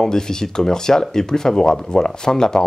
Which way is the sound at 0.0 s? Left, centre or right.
Centre.